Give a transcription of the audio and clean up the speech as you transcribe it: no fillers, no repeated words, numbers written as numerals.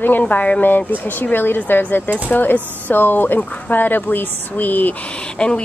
Environment because she really deserves it. This goat is so incredibly sweet, and we